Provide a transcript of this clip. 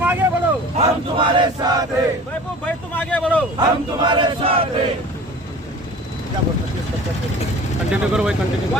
आगे बढ़ो, हम तुम्हारे साथ हैं। महबूब भाई, तुम आगे बढ़ो, हम तुम्हारे साथ हैं। कंटिन्यू करो भाई, कंटिन्यू.